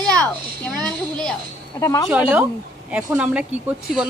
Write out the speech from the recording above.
যাও, ক্যামেরাম্যানকে ভুলে যাও। এটা মা, চলো এখন আমরা কি করছি বলো?